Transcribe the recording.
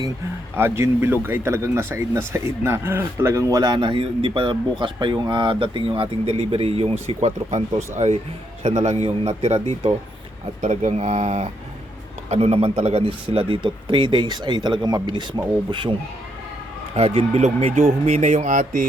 Gin bilog ay talagang nasaid na said na, talagang wala na, hindi pa bukas pa yung dating yung ating delivery. Yung si Cuatro Cantos ay siya na lang yung natira dito at talagang ano naman talaga ni sila dito, 3 days ay talagang mabilis maubos yung gin bilog. Medyo humina yung ating